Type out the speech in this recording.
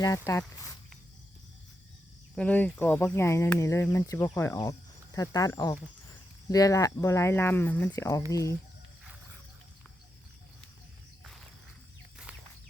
ลาตัด ก็เลยก่อบักใหญ่นั่นนี่เลย มันจะบ่ค่อยออก ถ้าตัดออก เรือละบ่หลายลำมันจะออกดี